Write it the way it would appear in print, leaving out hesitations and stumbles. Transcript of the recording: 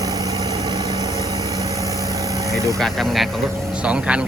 ให้ดูการทำงานของรถสองคัน